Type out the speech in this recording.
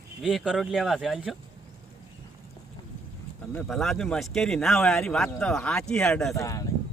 20 કરોડ લેવા છે, હાલશો? તમે ભલા આદમી, મશ્કરી ના હોય, આરી વાત તો સાચી હેડ છે. તાણે.